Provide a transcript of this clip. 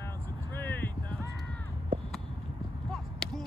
3,000.